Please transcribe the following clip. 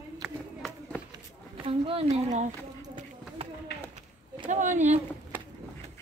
I'm going there, love. Come on, yeah.